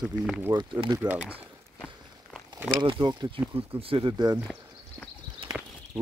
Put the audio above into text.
To be worked underground. Another dock that you could consider then.